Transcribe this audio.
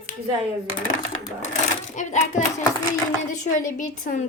Güzel yazıyormuş bu da. Evet arkadaşlar, size yine de şöyle bir tanıtım.